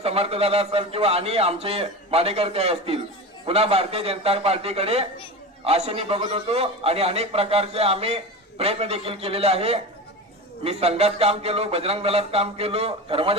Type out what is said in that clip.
समर्थदादा असेल किंवा आणि आमचे माडेकर ते असतील, पुन्हा भारतीय जनता पार्टीकडे आशेने बघत होतो आणि अनेक प्रकारचे आम्ही प्रयत्न देखील केलेले आहे. मी संघात काम केलो, बजरंग दलात काम केलो, धर्माच्या.